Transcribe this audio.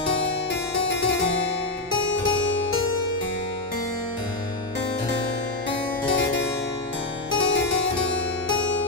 (no speech)